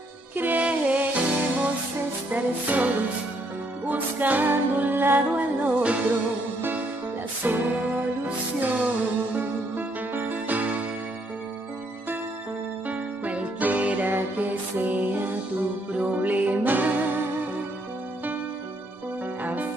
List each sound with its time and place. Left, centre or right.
0.4 s music: right
7.4 s music: right
12.8 s music: right
19.4 s music: right